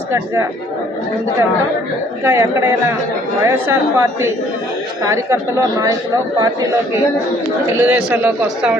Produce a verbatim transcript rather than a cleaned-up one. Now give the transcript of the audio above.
గా ముందుకెళ్తాం. ఇంకా ఎక్కడైనా వైఎస్ఆర్ పార్టీ కార్యకర్తలు, నాయకులు పార్టీలోకి, తెలుగుదేశంలోకి వస్తా.